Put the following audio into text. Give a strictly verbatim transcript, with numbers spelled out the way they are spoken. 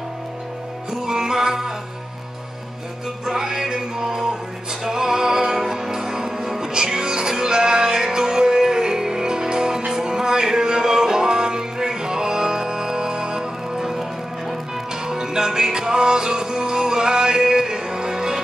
Who am I that the bright and morning star would choose to light the way for my ever wandering heart? Not because of who I am.